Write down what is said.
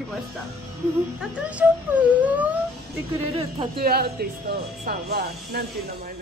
ました。タトゥーショップしてくれるタトゥーアーティストさんはなんていう名前？